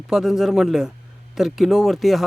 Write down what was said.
उत्पादन जर म्हटलं तर किलोवरती हा.